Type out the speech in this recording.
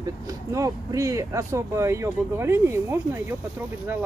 Но при особо ее благоволении можно ее потрогать за лапу.